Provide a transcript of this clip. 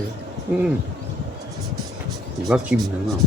อืม ก็กินเลยเนาะ